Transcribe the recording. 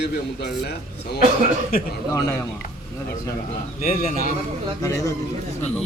అమ్ముతాడులే సమోసా. ఉన్నాయేమో. లేదులేనా? ఏదో.